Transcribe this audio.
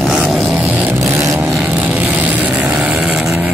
(no speech)